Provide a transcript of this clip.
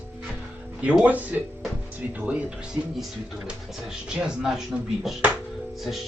І ось світовид, осінній світовид, це ще значно більше. Це